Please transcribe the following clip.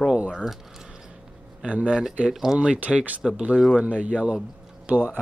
Controller, and then it only takes the blue and the yellow.